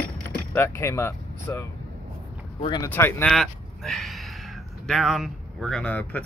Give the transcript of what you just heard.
That came up. So we're gonna tighten that down. We're gonna put